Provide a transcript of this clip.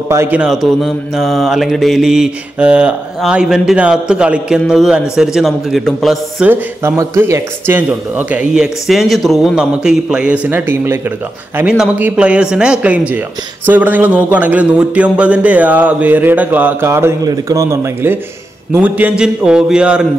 പാക്കിനകത്തുനിന്ന് അല്ലെങ്കിൽ ഡെയിലി ആ ഇവൻറ്റിനകത്ത് കളിക്കുന്നത് അനുസരിച്ച് നമുക്ക് കിട്ടും. പ്ലസ് നമുക്ക് എക്സ്ചേഞ്ച് ഉണ്ട്. ഓക്കെ, ഈ എക്സ്ചേഞ്ച് ത്രൂവും നമുക്ക് ഈ പ്ലെയേഴ്സിനെ ടീമിലേക്ക് എടുക്കാം. I mean നമുക്ക് ഈ പ്ലെയേഴ്സിനെ ക്ലെയിം ചെയ്യാം. സോ ഇവിടെ നിങ്ങൾ നോക്കുകയാണെങ്കിൽ 109-ന്റെ ആ വേറെയുടെ കാർഡ് നിങ്ങൾ എടുക്കണമെന്നുണ്ടെങ്കിൽ 105 OVR.